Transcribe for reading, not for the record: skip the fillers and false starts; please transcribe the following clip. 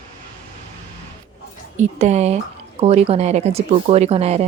ಇತ್ತೆ ಕೋರಿ ಕೊನಯೆರೆ, ಕಜಿಪು ಕೋರಿ ಕೊನಯೆರೆ.